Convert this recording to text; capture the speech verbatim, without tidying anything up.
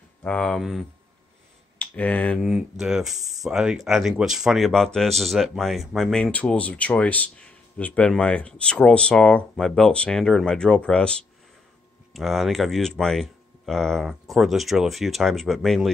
Um, and the I, I think what's funny about this is that my, my main tools of choice has been my scroll saw, my belt sander, and my drill press. Uh, I think I've used my uh, cordless drill a few times, but mainly